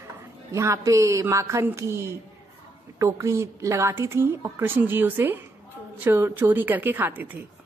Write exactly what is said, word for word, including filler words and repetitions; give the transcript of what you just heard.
यहाँ पे माखन की टोकरी लगाती थी और कृष्ण जी उसे चो, चोरी करके खाते थे।